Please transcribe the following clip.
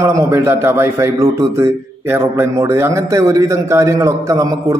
നമ്മളെ mobile data, wifi, Bluetooth, aeroplane mode, അങ്ങനത്തെ ഒരുവിധം കാര്യങ്ങളൊക്കെ നമുക്ക്.